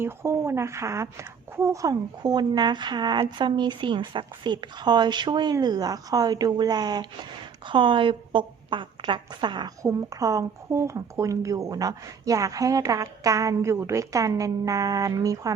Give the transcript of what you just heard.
คู่นะคะ คู่ของคุณนะคะจะมีสิ่งศักดิ์สิทธิ์คอยช่วยเหลือ คอยดูแล คอยปกปักรักษาคุ้มครองคู่ของคุณอยู่เนาะอยากให้รักกันอยู่ด้วยกันนานๆ มีความ